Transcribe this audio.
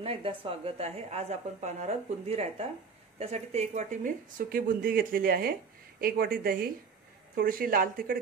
पुन्हा एकदा स्वागत आहे. आज आपण पाहणार आहोत बुंदी रायता. त्यासाठी ते एक वाटी मी सुकी बुंदी घेतलेली आहे, एक वाटी दही, थोडीशी लाल तिखट.